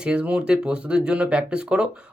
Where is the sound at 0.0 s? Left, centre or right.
Centre.